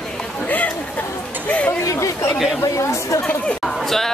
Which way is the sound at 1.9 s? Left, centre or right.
Left.